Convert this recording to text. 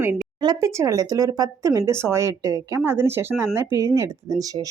വേണ്ടി തിളപ്പിച്ച വെള്ളത്തിൽ ഒരു 10 മിനിറ്റ് സോയ ഇട്ട് വെക്കാം. അതിനുശേഷം നന്നായി പിഴിഞ്ഞെടുത്തതിന് ശേഷം.